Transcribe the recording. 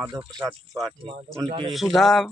माधव प्रसाद त्रिपाठी, उनकी सुधा।